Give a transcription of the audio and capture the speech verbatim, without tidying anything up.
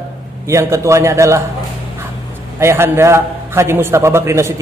Yang ketuanya adalah Ayahanda Haji Mustafa Bakri Nasution.